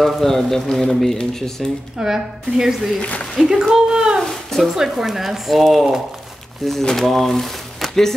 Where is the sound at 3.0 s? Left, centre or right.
Left.